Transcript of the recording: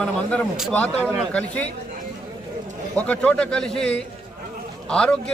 మనమందరము వాతావరణంలో కలిసి ఒక చోట కలిసి ఆరోగ్య.